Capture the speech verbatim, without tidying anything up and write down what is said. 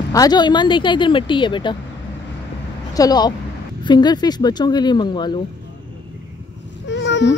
आ जाओ ईमान, देखना इधर मिट्टी है बेटा, चलो आओ। फिंगर फिश बच्चों के लिए मंगवा लो।